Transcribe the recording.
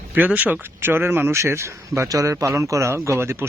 প্রিয় দর্শক, চরের মানুষের বা চরের পালন করা গবাদি পশু।